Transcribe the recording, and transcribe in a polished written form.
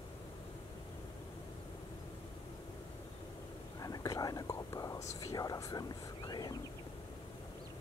Eine kleine Gruppe aus 4 oder 5 Rehen.